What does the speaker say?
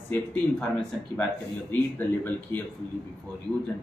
Safety information की बात करें, read the label carefully before use and।